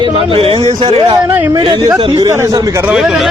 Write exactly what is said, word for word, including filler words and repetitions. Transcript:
మీరు ఏం చేశారు ఈడ? ఏదైనా immediate గా ఏం చేశారు? మీరు ఏం చేశారు? మీకు అర్థమవుతుందా?